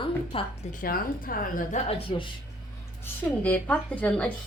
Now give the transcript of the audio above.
Patlıcan tarlada acır. Şimdi patlıcanın acısı.